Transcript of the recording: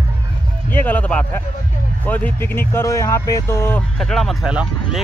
ये गलत बात है। कोई भी पिकनिक करो यहाँ पे तो कचरा मत फैलाओ।